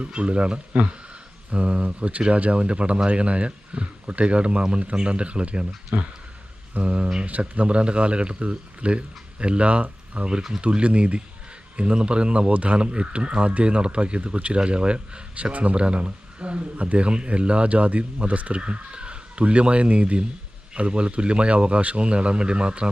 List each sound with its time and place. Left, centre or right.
0.0 s speech: right
5.9 s speech: right
6.7 s speech: right